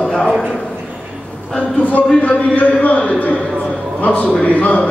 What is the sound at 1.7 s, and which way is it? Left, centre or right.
Speech, left.